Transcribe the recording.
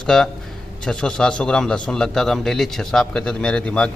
का 600-700 ग्राम लहसुन लगता था, हम डेली साफ करते थे। मेरे दिमाग।